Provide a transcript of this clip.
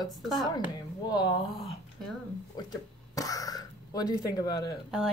That's the song name. Whoa. Yeah. What do you think about it? I like.